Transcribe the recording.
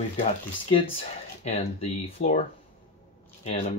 We've got the skids and the floor, and I'm